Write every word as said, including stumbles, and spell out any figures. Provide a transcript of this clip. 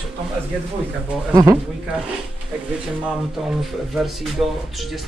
Tą S G dwa, bo S G dwa, jak wiecie, mam tą w wersji do trzydziestu.